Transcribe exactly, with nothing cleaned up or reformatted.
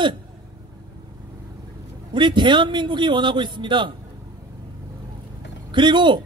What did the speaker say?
우리 대한민국이 원하고 있습니다. 그리고.